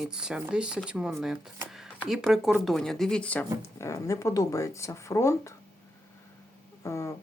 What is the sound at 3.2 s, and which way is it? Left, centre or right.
Speech, centre.